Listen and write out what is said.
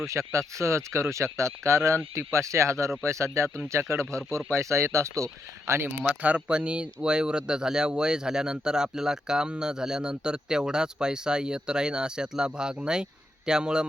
शकतात, सहज करू शकतात. कारण ती 500-1000 रुपये सध्या तुमच्याकडं भरपूर पैसा येत असतो आणि म्हातारपणी वयोवृद्ध झाल्या, वय झाल्यानंतर आपल्याला काम न झाल्यानंतर तेवढाच पैसा येत राहील अशातला भाग नाही. त्यामुळं.